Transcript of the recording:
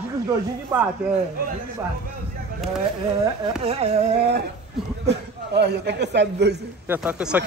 Os dois de bate, é. De bate. É. Ó, já tá cansado dois. Já tá com isso aqui.